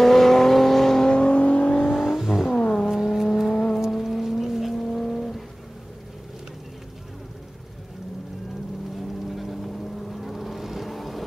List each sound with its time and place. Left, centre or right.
0.0 s vehicle: centre
1.0 s vehicle: left
2.0 s vehicle: centre
2.5 s vehicle: centre
2.9 s vehicle: centre
5.0 s music: centre
9.3 s vehicle: centre